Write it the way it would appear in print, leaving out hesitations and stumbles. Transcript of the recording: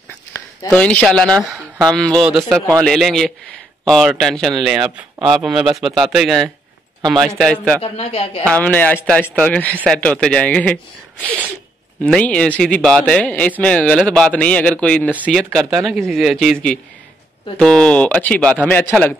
तो इंशाल्लाह ना हम वो दस्तरख्वान ले लेंगे और टेंशन न लें आप हमें बस बताते गए, हम आहिस्ता आहिस्ता करना क्या क्या हमने आहिस्ता आहिस्ता सेट होते जाएंगे। नहीं, सीधी बात है, इसमें गलत बात नहीं है। अगर कोई नसीहत करता है ना किसी चीज़ की तो अच्छी बात, हमें अच्छा लगता।